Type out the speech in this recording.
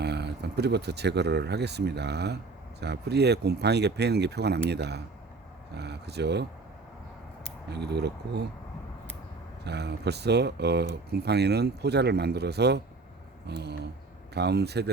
일단 뿌리부터 제거를 하겠습니다. 자, 뿌리에 곰팡이가 패이는 게 표가 납니다. 자, 그죠? 여기도 그렇고. 자, 벌써 곰팡이는 포자를 만들어서 다음 세대.